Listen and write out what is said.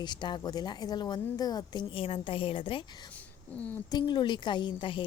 ಇಷ್ಟ ಆಗೋದಿಲ್ಲ. ಇದರಲ್ಲಿ ಒಂದು ಥಿಂಗ್ ಏನಂತ ಹೇಳಿದ್ರೆ ತಿಂಗ್ಳುಳಿಕಾಯಿ ಅಂತ ಹೇಳಿ.